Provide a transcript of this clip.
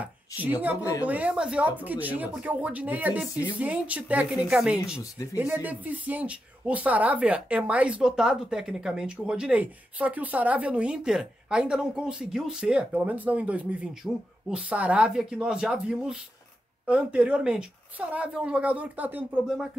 Tinha problemas, é óbvio que tinha, porque o Rodinei é deficiente tecnicamente. Ele é deficiente. O Saravia é mais dotado tecnicamente que o Rodinei. Só que o Saravia no Inter ainda não conseguiu ser, pelo menos não em 2021, o Saravia que nós já vimos anteriormente. O Saravia é um jogador que está tendo problema.